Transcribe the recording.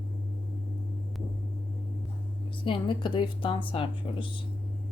Üzerine kadayıftan serpiyoruz.